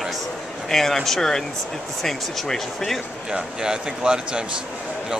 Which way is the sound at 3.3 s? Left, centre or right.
Centre.